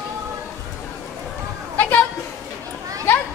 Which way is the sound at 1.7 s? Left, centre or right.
Left.